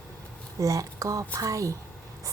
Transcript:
และก็ไพ่